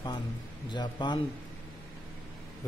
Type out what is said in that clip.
Japan.